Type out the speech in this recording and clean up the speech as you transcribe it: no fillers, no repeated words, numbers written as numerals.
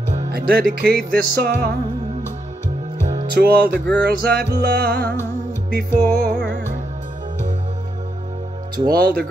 I dedicate this song to all the girls I've loved before, to all the